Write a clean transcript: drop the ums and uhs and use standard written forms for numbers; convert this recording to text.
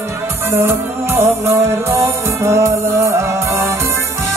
น้ำนองลอยร่องทาลา